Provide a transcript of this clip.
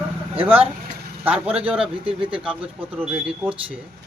এবার তারপরে যে ওরা ভিতর ভিতর কাগজপত্র রেডি করছে।